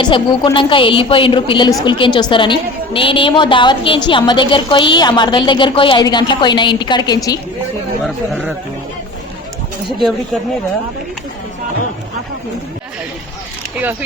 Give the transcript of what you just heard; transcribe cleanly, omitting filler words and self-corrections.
సేపు కూకున్నాక వెళ్ళిపోయిండ్రు పిల్లలు స్కూల్కేంచి వస్తారని. నేనేమో దావత్కేంచి అమ్మ దగ్గరకు పోయి, ఆ మరదల దగ్గరకు పోయి 5 గంటలకు పోయినా ఇంటికాడికేంచి. ఇగో.